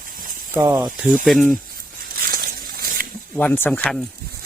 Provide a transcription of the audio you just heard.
ก็ถือเป็น วันสำคัญ